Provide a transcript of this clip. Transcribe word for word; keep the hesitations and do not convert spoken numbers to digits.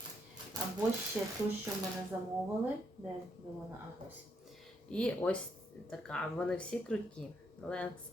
Або ще ту, що в мене замовили. Де, де вона? А, ось. І ось така. Вони всі круті. Length.